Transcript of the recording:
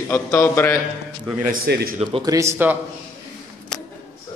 Ottobre 2016 d.C.